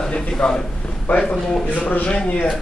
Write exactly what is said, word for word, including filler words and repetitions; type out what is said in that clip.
Вертикали. Поэтому изображение.